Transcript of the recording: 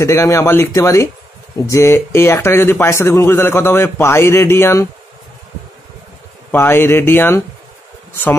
সেটাকে আমি আবার লিখতে পারি যে এই একটাকে যদি পায়ের সাথে গুণ করি তাহলে কত হবে? পাই রেডিয়ান, পাই রেডিয়ান সমান।